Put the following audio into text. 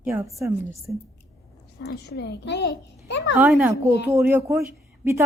Yap sen bilirsin. Sen şuraya gel. Hayır. Aynen koltuğu oraya koy. Bir